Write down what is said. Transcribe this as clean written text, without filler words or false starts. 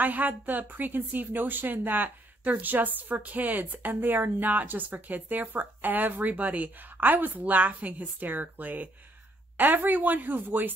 I had the preconceived notion that they're just for kids, and they are not just for kids. They are for everybody. I was laughing hysterically. Everyone who voiced